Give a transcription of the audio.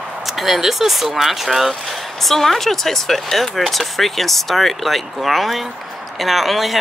And then this is cilantro. Cilantro takes forever to freaking start like growing, and I only have